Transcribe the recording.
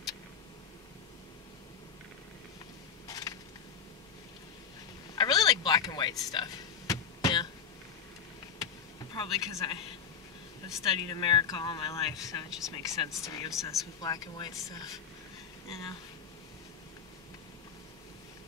I really like black and white stuff. Yeah. Probably because I have studied America all my life, so it just makes sense to be obsessed with black and white stuff. You know?